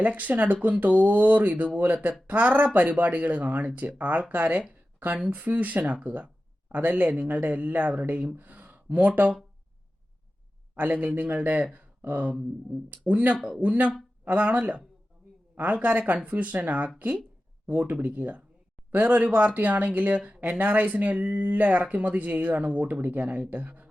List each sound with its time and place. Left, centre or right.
0.0 s speech: right
10.8 s speech: right